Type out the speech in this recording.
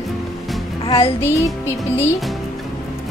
हल्दी, पिपली।